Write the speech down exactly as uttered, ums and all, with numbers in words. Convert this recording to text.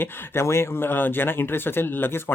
त्यामुळे अ, ज्यांना इंटरेस्ट असेल लगेच.